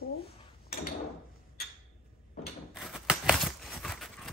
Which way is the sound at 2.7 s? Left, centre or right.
Centre.